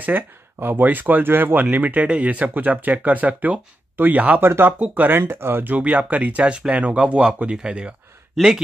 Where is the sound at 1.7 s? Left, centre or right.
Right.